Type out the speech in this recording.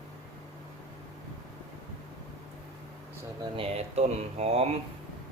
สะระแหน่ต้นหอม